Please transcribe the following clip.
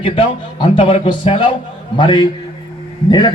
ఇద్దాం. అంతవరకు సెలవు. మరి.